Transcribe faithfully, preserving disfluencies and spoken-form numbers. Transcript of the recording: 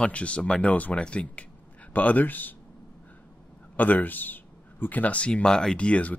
Conscious of my nose when I think. But others? Others who cannot see my ideas.